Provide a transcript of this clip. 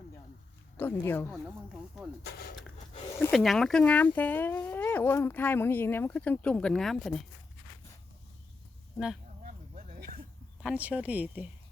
ต้นเดียว ต้นแล้วมึงสองต้น มันเป็นหยังมันคืองามแท้โอ้ยทายหมองนี้อีกเนี่ยมันคือจังจุ่มกันงามแท้นี่นะ พันธุ์เชอรี่ติ